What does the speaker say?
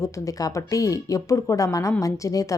జరుగుతుంది. కాబట్టి ఎప్పుడు కూడా మనం మంచిని.